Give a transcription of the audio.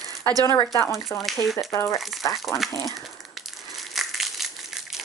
I don't want to wreck that one because I want to keep it, but I'll wreck this back one here.